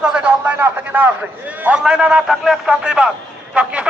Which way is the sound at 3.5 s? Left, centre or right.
Centre.